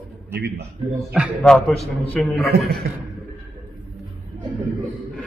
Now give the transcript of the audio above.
Не видно. Да, точно, ничего не видно.